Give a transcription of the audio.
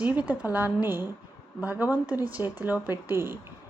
జీవిత ఫలాన్ని భగవంతుని చేతిలో పెట్టి.